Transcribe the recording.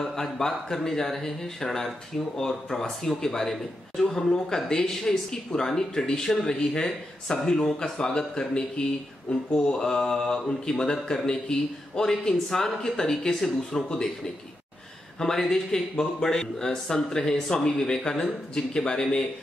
आज बात करने जा रहे हैं शरणार्थियों और प्रवासियों के बारे में। जो हम लोगों का देश है, इसकी पुरानी ट्रेडिशन रही है सभी लोगों का स्वागत करने की, उनकी मदद करने की और एक इंसान के तरीके से दूसरों को देखने की। हमारे देश के एक बहुत बड़े संत रहे स्वामी विवेकानंद, जिनके बारे में।